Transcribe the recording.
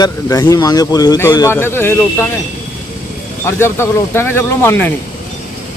अगर नहीं मांगे पूरी हुई तो नहीं मानने तो ये लौटांगे, और जब तक लौटेंगे जब लोग मानने नहीं।